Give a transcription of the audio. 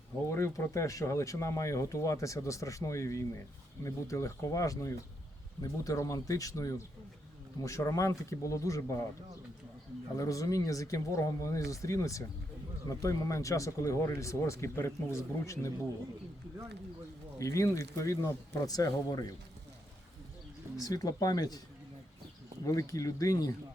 Говорив про те, що Галичина має готуватися до страшної війни, не бути легковажною, не бути романтичною, тому що романтики було дуже багато. Але розуміння, з яким ворогом вони зустрінуться, на той момент часу, коли Георгій Лісогорський перетнув Збруч, не було. І він, відповідно, про це говорив. Світла пам'ять великій людині.